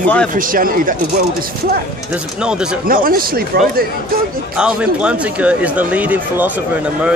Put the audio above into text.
Within Christianity that the world is flat. No, honestly, bro. Alvin Plantinga is the leading philosopher in America.